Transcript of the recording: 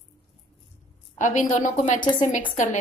अब इन दोनों को मैं अच्छे से मिक्स कर लेती।